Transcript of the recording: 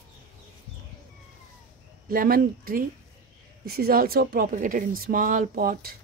Lemon tree. This is also propagated in small pot.